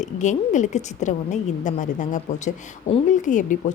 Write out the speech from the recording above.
எங்களுக்கு சித்திரை 1 இந்த மாதிரி தாங்க போச்சு. உங்களுக்கு எப்படி போச்சு?